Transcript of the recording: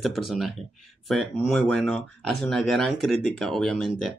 Este personaje fue muy bueno, hace una gran crítica obviamente.